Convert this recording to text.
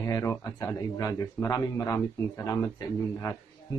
Hero at sa Alay Brothers. Maraming maraming pong salamat sa inyong lahat.